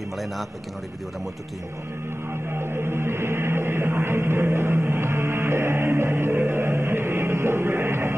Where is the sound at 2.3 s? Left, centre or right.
Right.